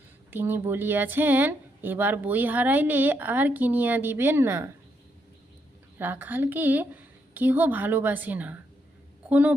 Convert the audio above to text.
তিনি বলিয়াছেন, এবার বই হারাইলে আর কিনিয়া দিবেন না। রাখালকে কেহ ভালোবাসে না। কোনো।